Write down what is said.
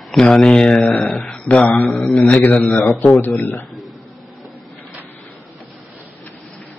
يعني باع من أجل العقود ولا.